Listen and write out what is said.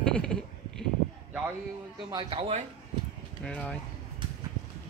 Rồi tôi mời cậu ấy. Rồi.